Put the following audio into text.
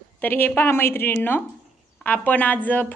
तर हे पहा मैत्रिणींनो, आपण आज.